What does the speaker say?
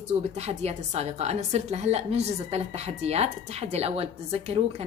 بالتحديات السابقة. أنا صرت لهلأ منجزة 3 تحديات. التحدي الأول بتتذكروه كان.